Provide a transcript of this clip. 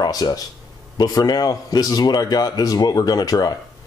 Process. But for now, this is what I got. This is what we're going to try.